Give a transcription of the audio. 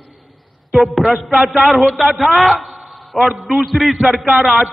तो भ्रष्टाचार होता था और दूसरी सरकार आती।